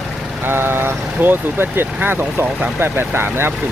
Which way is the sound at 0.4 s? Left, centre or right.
Right.